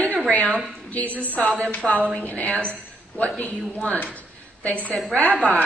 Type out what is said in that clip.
Turning around, Jesus saw them following and asked, "What do you want?" They said, "Rabbi,